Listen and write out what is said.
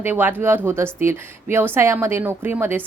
वादविवाद होत असतील, व्यवसायामध्ये, नोकरीमध्ये.